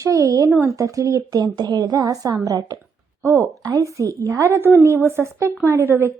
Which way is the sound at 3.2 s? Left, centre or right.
Right.